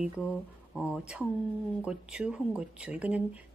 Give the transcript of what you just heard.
그리고 청고추, 홍고추 이거는.